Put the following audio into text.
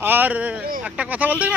আর একটা কথা বলতে।